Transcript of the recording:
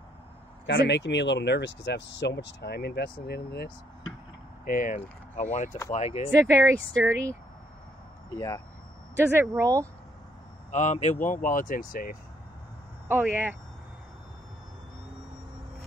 It's kind of making me a little nervous because I have so much time invested into this, and I want it to fly good. Is it very sturdy? Yeah. Does it roll? It won't while it's in safe. Oh, yeah.